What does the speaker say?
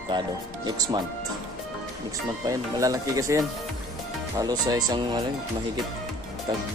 Avocado. Next month. Next month pa yan. Malalaki kasi yan. Halos sa isang ano, mahigit tag.